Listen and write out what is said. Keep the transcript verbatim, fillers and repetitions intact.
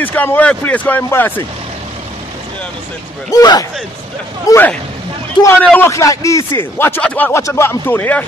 Come workplace, go embarrassing. Boy, boy, two hundred work like this here. Watch, watch, watch what happen to me, yeah?